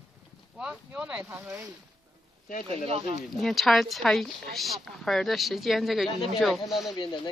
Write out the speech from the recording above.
哇，牛奶糖而已。现在整个都是云。你看，差一会儿的时间，这个云就。看到那边的那。